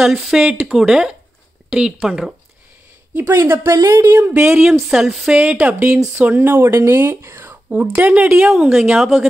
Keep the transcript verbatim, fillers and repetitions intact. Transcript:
Sulphate கூட treat பண்ணுறோம். இப்போ இந்த palladium barium sulphate அப்படின்னு சொன்ன உடனே உடனடியாக உங்கள் ஞாபக.